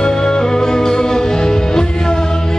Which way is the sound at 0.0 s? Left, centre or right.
Left.